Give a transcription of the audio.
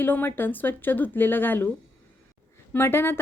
Kilo मटण स्वच्छ धुतलेलं घालू. मटण आता.